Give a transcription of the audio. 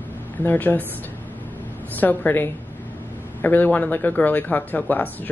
And they're just so pretty. I really wanted like a girly cocktail glass to